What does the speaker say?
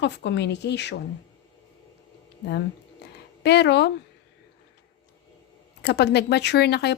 Of communication. Pero, kapag nag-mature na kayo.